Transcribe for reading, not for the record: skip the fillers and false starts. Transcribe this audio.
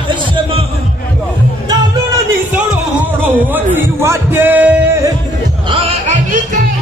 Ṣe mọ́. Ta ló rán ní sọ̀rọ̀ ọ̀rọ̀ ti wá dé? Àníkẹ́.